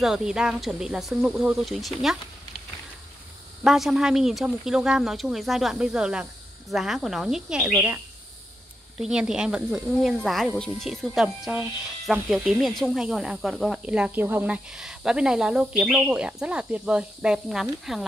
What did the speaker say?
Giờ thì đang chuẩn bị là sưng nụ thôi cô chú anh chị nhé. 320.000 cho 1 kg. Nói chung cái giai đoạn bây giờ là giá của nó nhích nhẹ rồi đấy ạ. Tuy nhiên thì em vẫn giữ nguyên giá để cô chú anh chị sưu tầm cho dòng kiều tím miền Trung hay còn gọi là kiều hồng này. Và bên này là lô kiếm lô hội ạ, rất là tuyệt vời, đẹp ngắn hàng.